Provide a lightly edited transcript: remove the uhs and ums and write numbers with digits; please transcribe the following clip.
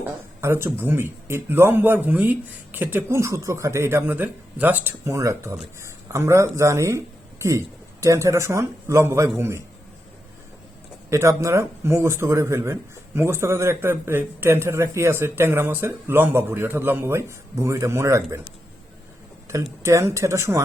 আর হচ্ছে ভূমি। এই লম্ব আর ভূমি ক্ষেত্রে কোন সূত্র খাটে, এটা আপনাদের জাস্ট মনে রাখতে হবে। আমরা জানি কি, ট্যান থেটা সমান লম্ব বাই ভূমি। এটা আপনারা মুখস্থ করে ফেলবেন। মুখস্থ করার একটা ট্যান থেটার একটি আছে, ট্যাংরা মাছের লম্বা ভুঁড়ি, অর্থাৎ লম্ব বাই ভূমিটা মনে রাখবেন। তাহলে ট্যান থেটা সমান।